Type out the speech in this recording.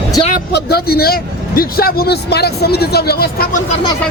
ज्या पद्धतीने दीक्षाभूमी स्मारक समितीचं व्यवस्थापन करण्यासाठी.